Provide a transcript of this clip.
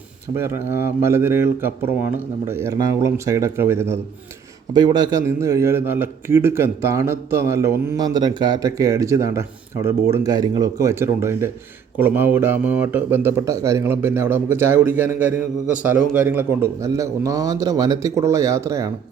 അപ്പോൾ മലനിരകൾക്കപ്പുറമാണ് നമ്മുടെ എറണാകുളം സൈഡൊക്കെ വരുന്നത്. അപ്പോൾ ഇവിടെയൊക്കെ നിന്ന് കഴിഞ്ഞാൽ നല്ല കിടുക്കൻ തണുത്ത നല്ല ഒന്നാം തരം കാറ്റൊക്കെ അടിച്ച് താണ്ട അവിടെ ബോർഡും കാര്യങ്ങളൊക്കെ വെച്ചിട്ടുണ്ട്. അതിന്റെ കുളമാവ് ഡാമുമായിട്ട് ബന്ധപ്പെട്ട കാര്യങ്ങളും പിന്നെ അവിടെ നമുക്ക് ചായ കുടിക്കാനും കാര്യങ്ങൾക്കൊക്കെ സ്ഥലവും കാര്യങ്ങളൊക്കെ ഉണ്ട്. നല്ല ഒന്നാം തരം വനത്തിൽ കൂടെയുള്ള യാത്രയാണ്.